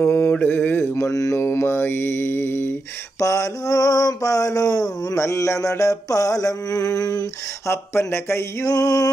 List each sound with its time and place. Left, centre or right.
0.0 s mantra: left
0.3 s mantra: left
3.2 s mantra: left
5.2 s mantra: left
7.6 s speech: left
8.6 s mantra: left